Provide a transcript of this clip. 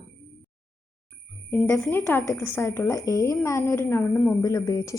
Indefinite articles ആയിട്ടുള്ള എയും ആനും ഒരു നൗണിന് മുമ്പിൽ ഉപയോഗിച്ച്.